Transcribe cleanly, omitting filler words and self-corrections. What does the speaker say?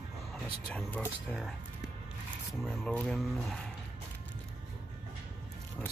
That's $10 there. Old Man Logan.